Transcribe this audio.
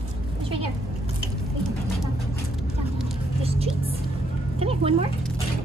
It's right here. Right here. Down, down, down. There's treats. Come here, one more.